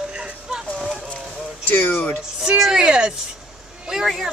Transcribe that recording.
Dude. Serious. We were here.